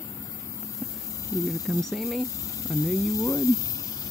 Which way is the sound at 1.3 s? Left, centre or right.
Left.